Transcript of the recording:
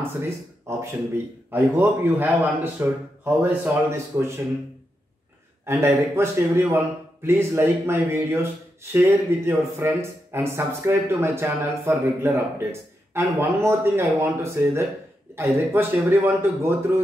Answer is option B. I hope you have understood how I solved this question. And I request everyone, please like my videos, share with your friends and subscribe to my channel for regular updates. And one more thing I want to say that I request everyone to go through